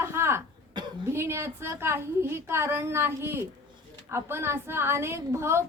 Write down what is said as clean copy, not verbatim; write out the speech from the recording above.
भिण्याचं काहीही कारण नाही. आपण असं अनेक भव.